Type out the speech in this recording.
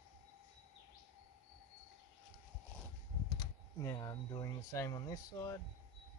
Now I'm doing the same on this side.